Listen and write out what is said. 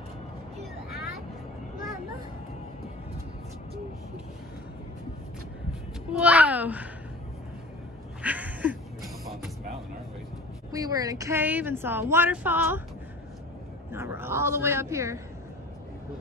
Whoa. We're up on this mountain, aren't we? We were in a cave and saw a waterfall. Now we're all the way up here.